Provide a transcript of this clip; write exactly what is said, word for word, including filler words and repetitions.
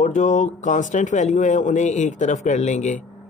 और जो constant value है उन्हें एक तरफ कर लेंगे।